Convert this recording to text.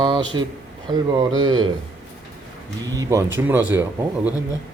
48번에 2번 질문하세요. 어? 이거 했네.